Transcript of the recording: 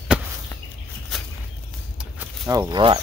All right.